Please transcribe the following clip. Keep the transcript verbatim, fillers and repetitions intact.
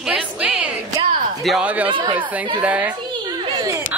We're scared, yeah. Do y'all have y'all's clothes thing today?